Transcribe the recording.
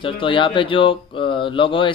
तो यहाँ पे जो लोगो है।